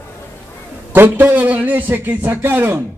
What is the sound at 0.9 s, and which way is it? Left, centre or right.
A man's voice, right.